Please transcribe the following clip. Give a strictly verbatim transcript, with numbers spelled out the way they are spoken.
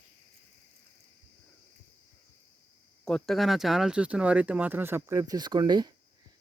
కొత్తగా నా ఛానల్ చూస్తున్న వారైతే మాత్రం సబ్స్క్రైబ్ చేసుకోండి.